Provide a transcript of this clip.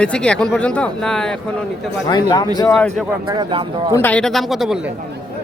হয়েছে কি এখন পর্যন্ত? না, এখনো নিতে পারি। হয়নি। দাম দেওয়া হয়েছে কম টাকা দাম দেওয়া। কোনটা, এটা দাম কত বললেন?